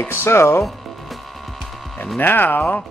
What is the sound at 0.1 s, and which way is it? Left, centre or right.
Speech, left.